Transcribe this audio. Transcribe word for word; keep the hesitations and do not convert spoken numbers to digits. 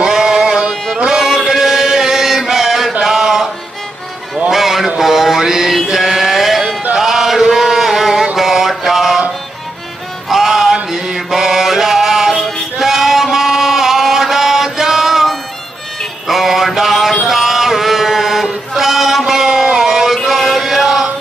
रोगडी मेळटा कोण कोरीचे ताळू गोटा आनी बोला त्या मोडाच्या तोंडार ताळू.